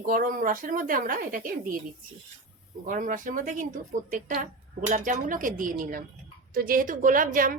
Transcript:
গরম রসের মধ্যে আমরা এটাকে দিয়ে দিচ্ছি। গরম রসের মধ্যে কিন্তু প্রত্যেকটা গোলাপ জামগুলোকে দিয়ে নিলাম। তো যেহেতু গোলাপ জাম,